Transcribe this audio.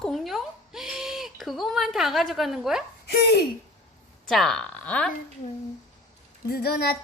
공룡? 그것만 다 가져가는 거야? 자, 늘어났.